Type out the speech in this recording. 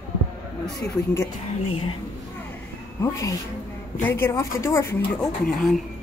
We'll see if we can get to her later. Okay, gotta get off the door for me to open it, hon.